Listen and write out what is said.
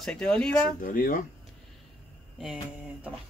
Aceite de oliva. Aceite de oliva. Toma.